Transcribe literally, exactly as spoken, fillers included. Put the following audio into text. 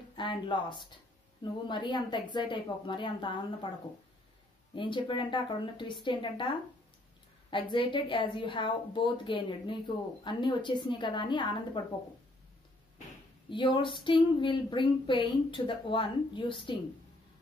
And lost. నువ్వు మరీ అంత ఎగ్జైట్ అయిపోకు, మరీ అంత ఆనందపడకు. ఏం చెప్పాడంటే అక్కడ ఉన్న ట్విస్ట్ ఏంటంట, excited as you have both gained, నీకు అన్నీ వచ్చేసినాయి కదా అని ఆనందపడిపోకు. Your sting will bring pain to the one you sting.